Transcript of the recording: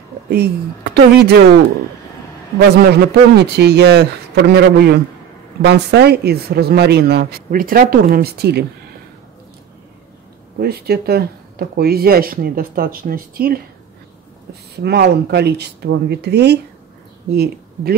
И кто видел, возможно, помните, я формирую бонсай из розмарина в литературном стиле. То есть это такой изящный достаточно стиль с малым количеством ветвей и